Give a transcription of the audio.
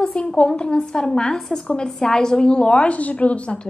Você encontra nas farmácias comerciais ou em lojas de produtos naturais.